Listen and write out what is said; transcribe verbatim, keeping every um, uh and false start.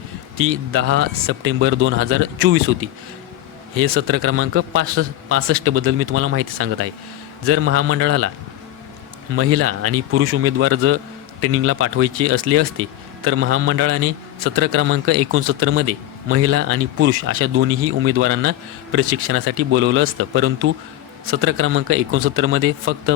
ती दहा सप्टेंबर दोन हजार चोवीस होती. हे सत्र क्रमांक पासष्ट पासष्टबद्दल मी तुम्हाला माहिती सांगत आहे. जर महामंडळाला महिला आणि पुरुष उमेदवार जर ट्रेनिंगला पाठवायचे असले असते, तर महामंडळाने सत्र क्रमांक एकोणसत्तरमध्ये महिला आणि पुरुष अशा दोन्हीही उमेदवारांना प्रशिक्षणासाठी बोलवलं असतं. परंतु सत्र क्रमांक एकोणसत्तरमध्ये फक्त.